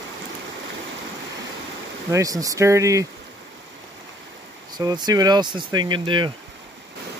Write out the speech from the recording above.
Nice and sturdy. So let's see what else this thing can do.